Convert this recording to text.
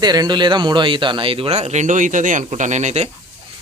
రెండు లేదా మూడో ఈత అన్న, ఇది కూడా రెండో ఈతదే అనుకుంటాను నేనైతే.